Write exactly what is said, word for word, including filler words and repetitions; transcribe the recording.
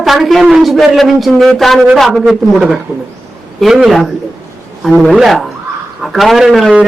తనకేం మంచి పేరు లభించింది? తాను కూడా అపకీర్తి మూట కట్టుకున్నది, ఏమీ లాభం లేదు. అందువల్ల అకారణ.